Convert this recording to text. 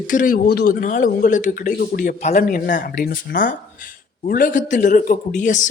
திக்ரை ஓதுவதனால உங்களுக்கு கிடைக்கக்கூடிய பலன் என்ன அப்படின்னு சொன்னால், உலகத்தில் இருக்கக்கூடிய